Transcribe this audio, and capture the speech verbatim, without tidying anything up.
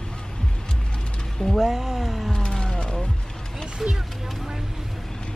Wow. Is he a real mermaid?